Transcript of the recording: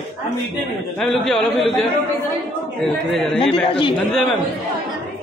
Ma'am look here, all of you look here. Nandita ji. Nandita ma'am.